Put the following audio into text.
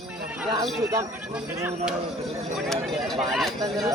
చూద్దాం.